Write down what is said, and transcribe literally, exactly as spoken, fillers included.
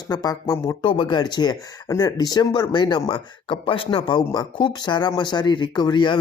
પાકમાં મોટો બગાડ છે અને ડિસેમ્બર મહિનામાં કપાસના ભાવમાં ખૂબ સારામાં સારી રિકવરી આવે.